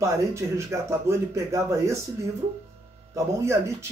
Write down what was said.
Parente resgatador, ele pegava esse livro, tá bom? E ali